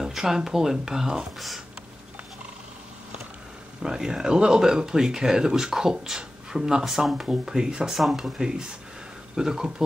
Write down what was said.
I'll try and pull in perhaps. Right, yeah, a little bit of applique that was cut from that sample piece, that sampler piece, with a couple.